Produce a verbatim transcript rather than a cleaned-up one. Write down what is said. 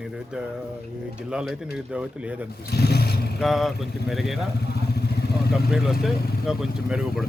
నిరుద్యోగ ఈ జిల్లాలో అయితే నిరుద్యోగత లేదనిపిస్తుంది. ఇంకా కొంచెం మెరుగైన కంపెనీలు వస్తే ఇంకా కొంచెం మెరుగుపడుతుంది.